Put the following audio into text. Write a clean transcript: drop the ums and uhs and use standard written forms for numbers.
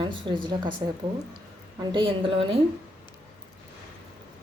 ఫ్రిడ్జ్లో కాసేపు. అంటే ఇందులోని.